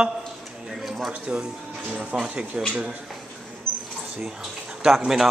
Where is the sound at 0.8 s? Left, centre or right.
Centre.